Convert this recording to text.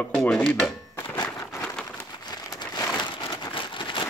Такого вида.